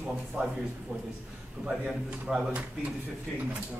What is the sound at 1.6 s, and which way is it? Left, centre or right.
Speech, centre.